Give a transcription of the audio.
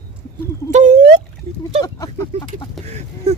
Cuk.